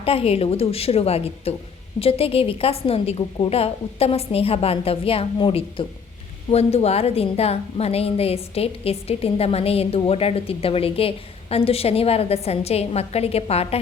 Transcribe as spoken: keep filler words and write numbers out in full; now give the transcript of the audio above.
ಹೇಳುವುದು ಶುರುವಾಗಿತ್ತು. ಜೊತೆಗೆ ವಿಕಾಸ್ನೊಂದಿಗೂ ಕೂಡ ಉತ್ತಮ ಸ್ನೇಹ ಬಾಂಧವ್ಯ ಮೂಡಿತ್ತು. ಒಂದು ವಾರದಿಂದ ಮನೆಯಿಂದ ಎಸ್ಟೇಟ್, ಎಸ್ಟೇಟಿಂದ ಮನೆ ಎಂದು ಓಡಾಡುತ್ತಿದ್ದವಳಿಗೆ ಅಂದು ಶನಿವಾರದ ಸಂಜೆ ಮಕ್ಕಳಿಗೆ ಪಾಠ.